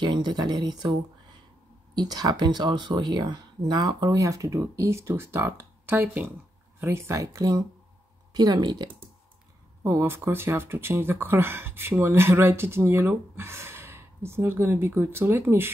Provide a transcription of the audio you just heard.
Here in the gallery, so it happens also here. Now all we have to do is to start typing recycling pyramide. Oh, of course you have to change the color if you want to write it in yellow. It's not going to be good. So let me